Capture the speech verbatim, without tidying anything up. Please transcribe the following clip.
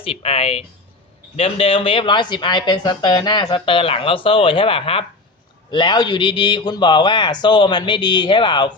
สิบ ไอ เดิมๆเวฟร้อยสิบ ไอ เป็นสเตอร์หน้าสเตอร์หลังแล้วโซ่ใช่ป่ะครับ แล้วอยู่ดีๆ คุณบอกว่าโซ่มันไม่ดีใช่เปล่า